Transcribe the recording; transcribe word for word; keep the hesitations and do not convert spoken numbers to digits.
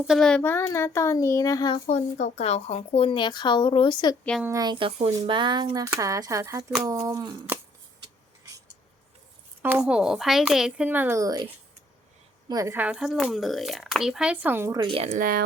กันเลยว่านะตอนนี้นะคะ คนเก่าๆของคุณเนี่ยเขารู้สึกยังไงกับคุณบ้างนะคะ ชาวธาตุลม โอ้โห ไพ่ Death ขึ้นมาเลย เหมือนชาวธาตุลมเลยอะ่ะ มีไพ่สองเหรียญแล้ว